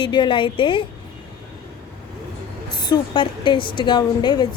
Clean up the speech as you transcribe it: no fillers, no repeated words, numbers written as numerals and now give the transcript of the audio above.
వీడియోలో అయితే సూపర్ టేస్ట్గా ఉండే వెజ్.